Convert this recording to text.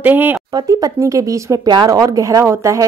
हैं। पति पत्नी के बीच में प्यार और गहरा होता है।